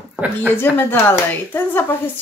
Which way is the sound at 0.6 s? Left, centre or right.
Left.